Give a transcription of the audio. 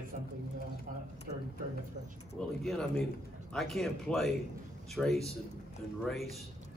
Something during that stretch. Well, again, I mean, I can't play Trace and Race.